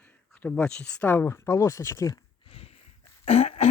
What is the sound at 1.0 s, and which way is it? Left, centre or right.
Speech, left.